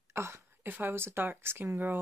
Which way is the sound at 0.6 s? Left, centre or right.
Right.